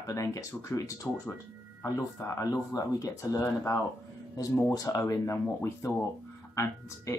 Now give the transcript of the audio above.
But then gets recruited to Torchwood. I love that. I love that we get to learn about there's more to Owen than what we thought, and